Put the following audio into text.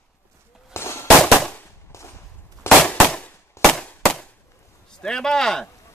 Stand by.